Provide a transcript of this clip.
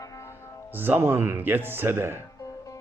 Zaman geçse de.